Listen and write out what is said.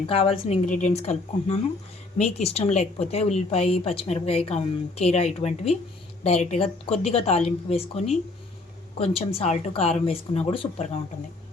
కావాల్సిన ఇంగ్రీడియంట్స్ కలుపుకుంటున్నాను. మీకు ఇష్టం లేకపోతే ఉల్లిపాయ, పచ్చిమిరపకాయ, కీరా ఇటువంటివి డైరెక్ట్గా కొద్దిగా తాలింపు వేసుకొని కొంచెం సాల్ట్, కారం వేసుకున్నా కూడా సూపర్గా ఉంటుంది.